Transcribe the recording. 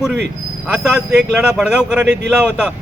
पूर्वी असाच एक लढा भडगावकरांनी दिला होता.